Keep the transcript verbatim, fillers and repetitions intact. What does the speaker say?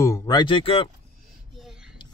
Right, Jacob? Yeah.